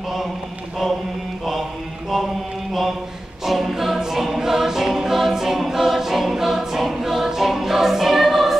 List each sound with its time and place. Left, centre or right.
1.4 s mantra: centre
3.4 s choir: centre